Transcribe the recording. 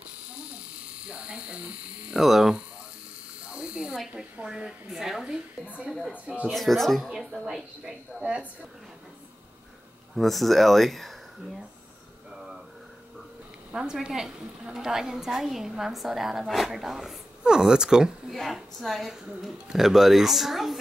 Hello. Are we being like recorded and soundy? That's Fitzy. He has the white stripe. That's And this is Ellie. Yeah. Mom's working at, I didn't tell you. Mom sold out of all her dolls. Oh, that's cool. Yeah. So I have to. Hey, buddies.